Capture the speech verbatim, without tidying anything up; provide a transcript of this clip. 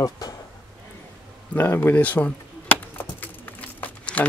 Up. Now with this one. And